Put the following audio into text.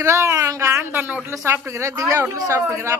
அங்கே ஆண்டண்ண வீட்டில் சாப்பிட்டுக்கிற, திவ்யா வீட்டில் சாப்பிட்டுக்கிற.